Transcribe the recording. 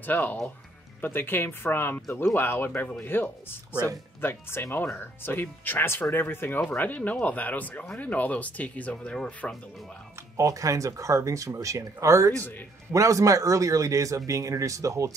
Hotel, but they came from the Luau in Beverly Hills. Right. So the same owner. So he transferred everything over. I didn't know all that. I was like, oh, I didn't know all those tikis over there were from the Luau. All kinds of carvings from Oceanic Art. Crazy. When I was in my early, early days of being introduced to the whole